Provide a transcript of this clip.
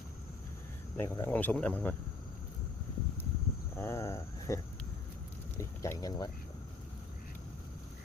Đây con rắn bông súng nè mọi người. Chạy nhanh quá.